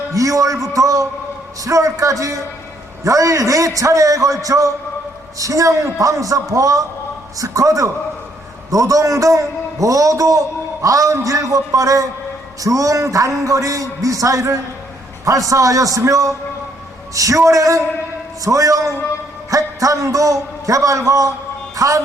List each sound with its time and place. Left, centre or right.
0.1 s a man's voice: right